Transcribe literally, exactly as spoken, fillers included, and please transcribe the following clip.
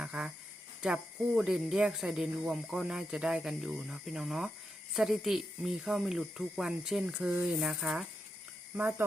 นะคะ จับคู่เด่นแยกใส่เด่นรวมก็น่าจะได้กันอยู่เนาะพี่น้องเนาะสถิติมีเข้ามีหลุดทุกวันเช่นเคยนะคะ มาต่อ